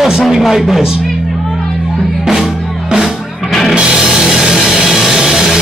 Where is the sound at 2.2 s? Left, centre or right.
Centre.